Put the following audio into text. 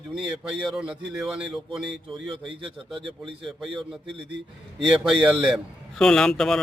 જૂની એફઆઈઆરો નથી લેવાની. લોકોની ચોરીઓ થઈ છે છતાં જે પોલીસે એફઆઈઆર નથી લીધી એ એફઆઈઆર લે એમ. શું નામ તમારું?